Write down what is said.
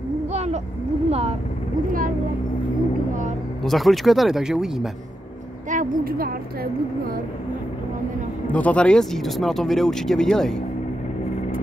Budmar. Budmar. Budmar. No za chviličku je tady, takže uvidíme. To je Budmar, to je Budmar. No ta tady jezdí, tu jsme na tom videu určitě viděli.